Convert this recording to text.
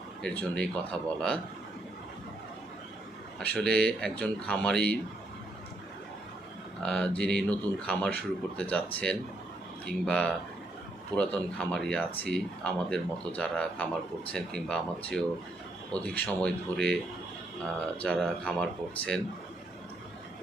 এর জন্যই কথা বলা। আসলে একজন খামারি যিনি নতুন খামার শুরু করতে যাচ্ছেন কিংবা পুরাতন খামারি আছি আমাদের মতো যারা খামার করছেন কিংবা আমার চেয়েও অধিক সময় ধরে যারা খামার করছেন।